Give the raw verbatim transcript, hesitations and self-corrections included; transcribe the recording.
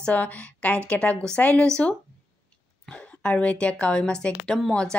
কাঁইটকেইটা গুচাই লৈছোঁ আৰু এতিয়া কাৱৈ মাছ একদম মজা।